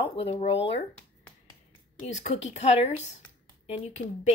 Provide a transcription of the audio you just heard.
With a roller. Use cookie cutters, and you can bake.